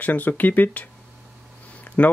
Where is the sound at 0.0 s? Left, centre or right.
Left.